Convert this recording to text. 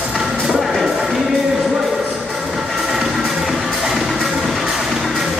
Braga, Inês Leite.